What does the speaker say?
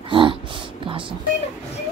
घाँस।